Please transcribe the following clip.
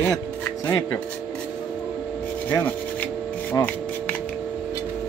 Dentro, sempre, ó. Vendo? Ó.